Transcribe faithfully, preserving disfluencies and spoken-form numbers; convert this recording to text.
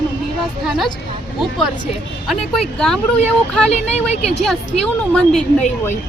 નિવાસસ્થાન જ ઉપર છે અને કોઈ ગામડું એવું ખાલી નહીં હોય કે જ્યાં શિવનું મંદિર નહીં હોય.